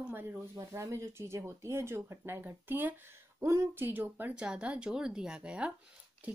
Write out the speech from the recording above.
हमारी रोज़मर्रा में जो चीज़ें होती हैं, जो घटनाएं घटती हैं, उन चीज़ों पर ज़्यादा जोर दिया गया। ठीक।